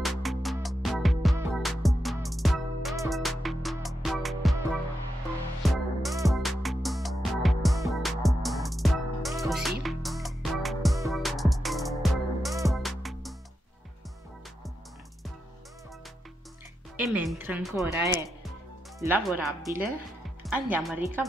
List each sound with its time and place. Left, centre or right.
0.0 s music: centre
5.6 s music: centre
16.9 s speech: centre
20.2 s music: centre